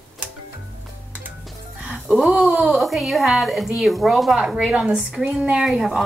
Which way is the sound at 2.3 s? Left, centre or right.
Right.